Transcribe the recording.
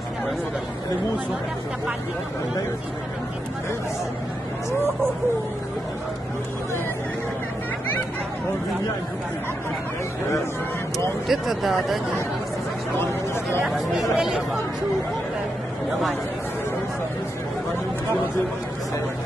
Вот это да, да, нет.